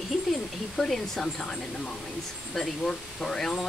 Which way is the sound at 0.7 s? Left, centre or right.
Centre.